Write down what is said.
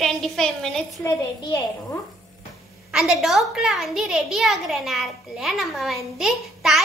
25 மினிட்ஸில் ரெடி ஆயிரும். அந்த டோக்லா வந்து ரெடி ஆகுற நேரத்தில் நம்ம வந்து தாய்